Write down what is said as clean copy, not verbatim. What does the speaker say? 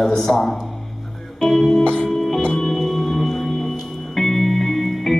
Know the song.